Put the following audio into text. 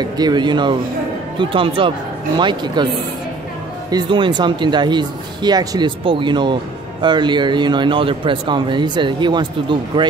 Give it, you know, two thumbs up, Mikey, because he's doing something that he actually spoke, you know, earlier, you know, in other press conference. He said he wants to do great.